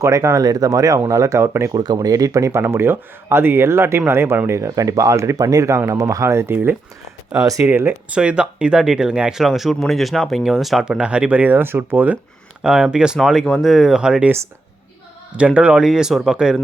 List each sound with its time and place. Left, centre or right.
0.0 s speech: right
1.7 s speech: right
2.0 s speech: right
7.3 s speech: right
7.6 s speech: right
8.1 s speech: centre
10.8 s speech: centre
15.4 s speech: centre